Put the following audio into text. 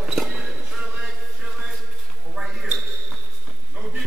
Here, chair leg, or right here. No.